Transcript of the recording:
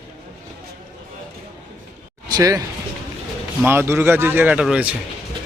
হচ্ছে মা দুর্গা যে জায়গাটা রয়েছে।